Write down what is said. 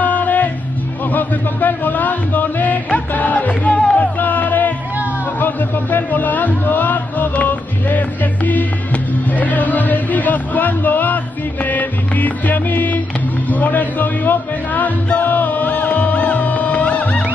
Ojos de papel volando, negrita de mis pesares, ojos de papel volando, a todos diles que sí, pero no les digas cuando así me dijiste a mí, por eso vivo penando.